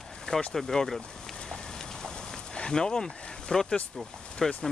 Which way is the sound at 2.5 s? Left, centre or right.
Centre.